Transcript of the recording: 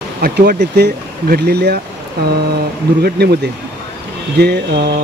अकिवाट येथे घडलेल्या दुर्घटनेमध्ये जे